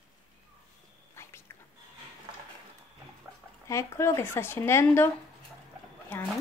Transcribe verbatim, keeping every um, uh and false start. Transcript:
Vai, piccolo. Eccolo che sta scendendo. Piano.